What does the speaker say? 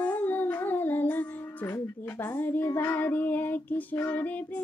লা লা লা লা। যদি বারে বারে একই সুরে।